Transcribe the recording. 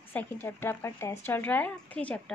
Second chapter आपका test चल रहा है, 3 चैप्टर।